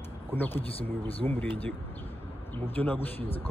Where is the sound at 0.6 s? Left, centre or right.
Left.